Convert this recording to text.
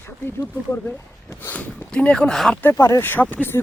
সাথে যুদ্ধ করবে। তিনি এখন হারতে পারে, সব কিছু।